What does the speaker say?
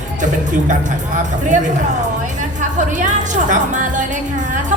จะเป็นคิวการถ่ายภาพกับผู้ เรียบ บริหาร ร้อยนะคะ ขออนุญาตช็อต ครับ ต่อมาเลยนะคะ